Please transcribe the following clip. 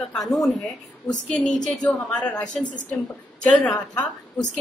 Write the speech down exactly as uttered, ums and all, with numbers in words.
कानून है उसके नीचे जो हमारा राशन सिस्टम चल रहा था उसके।